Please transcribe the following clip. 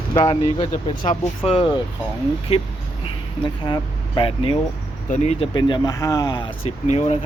ด้านนี้ก็จะเป็นซับวูเฟอร์ของ Klipsch นะครับ 8 นิ้ว ตัวนี้จะเป็น Yamaha 10 นิ้วนะครับ